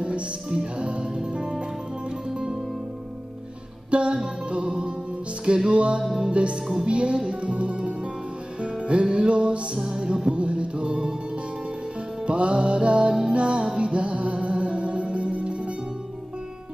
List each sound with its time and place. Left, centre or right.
0.0 s music: right
3.9 s music: right
6.0 s music: centre
6.3 s music: right
9.8 s music: right
10.3 s music: right
12.3 s music: right